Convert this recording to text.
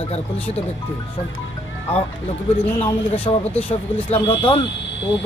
এলাকার কলুষিত ব্যক্তি লক্ষ্মীপুর ইউনিয়ন আওয়ামী লীগের সভাপতি শফিকুল ইসলাম রতন ও।